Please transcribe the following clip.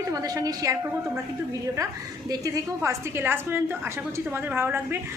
তোমাদের সঙ্গে শেয়ার করবো। তোমরা কিন্তু ভিডিওটা দেখতে থেকো ফার্স্ট থেকে লাস্ট পর্যন্ত। আশা করছি তোমাদের ভালো লাগবে।